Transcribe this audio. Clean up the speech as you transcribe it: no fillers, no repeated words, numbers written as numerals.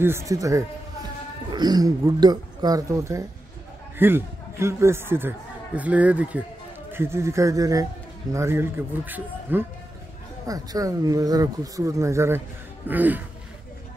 स्थित है। गुड्ड का अर्थ होता है हिल, हिल पे स्थित है। इसलिए ये देखिए खेती दिखाई दे रहे हैं, नारियल के वृक्ष। अच्छा नज़ारा, खूबसूरत नज़ारा है।